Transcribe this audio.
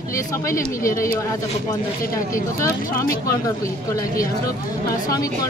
सबैले मिलेर यो आजको बन्द चाहिँ डाकेको छ। श्रमिक वर्गको हितको लागि, हाम्रो श्रमिक।